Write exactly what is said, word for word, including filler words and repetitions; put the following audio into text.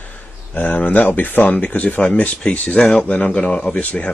Um, and that'll be fun, because if I miss pieces out, then I'm gonna obviously have